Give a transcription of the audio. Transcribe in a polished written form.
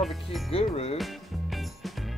Barbecue Guru.